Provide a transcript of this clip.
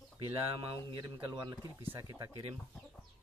Bila mau ngirim ke luar negeri bisa kita kirim.